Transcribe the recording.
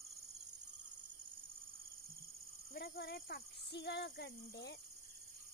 ഇവിടെ കുറെ പക്ഷികളൊക്കെ ഉണ്ട്.